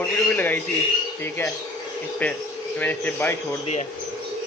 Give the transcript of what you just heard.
भी लगाई थी, ठीक है, इस पर मैंने इसे बाहर छोड़ दिया।